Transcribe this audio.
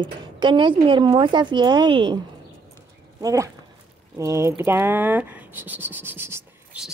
¿Quién es mi hermosa fiel? Negra. Negra.